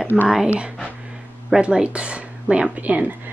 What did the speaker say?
My red light lamp in.